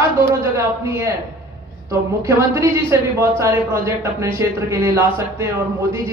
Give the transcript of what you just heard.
दोनों जगह अपनी है, तो मुख्यमंत्री जी से भी बहुत सारे प्रोजेक्ट अपने क्षेत्र के लिए ला सकते हैं और मोदी जी।